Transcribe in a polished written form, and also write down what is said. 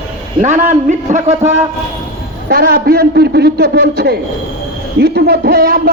নানান মিথ্যা কথা তারা বিএনপির বিরুদ্ধে বলছে। ইতিমধ্যে আমরা।